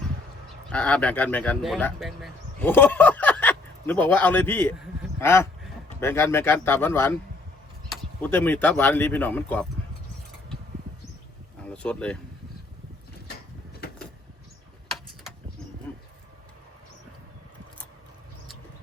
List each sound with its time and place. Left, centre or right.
0.7 s speech: centre
11.7 s speech: centre
13.8 s vehicle: left
14.8 s tick-tock: centre
15.9 s a sound: centre